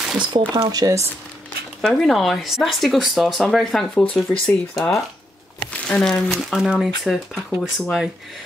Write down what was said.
There's 4 pouches. Very nice. That's Degusto, so I'm very thankful to have received that. And I now need to pack all this away.